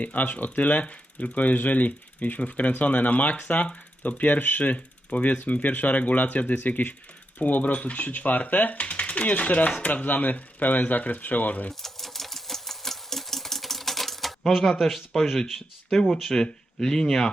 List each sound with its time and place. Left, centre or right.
0.0 s speech: left
11.7 s typewriter: centre
14.8 s speech: centre
16.4 s speech: centre